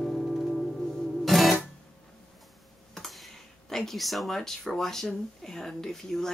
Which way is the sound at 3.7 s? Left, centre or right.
Centre.